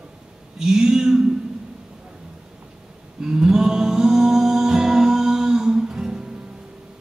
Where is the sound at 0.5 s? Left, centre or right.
Centre.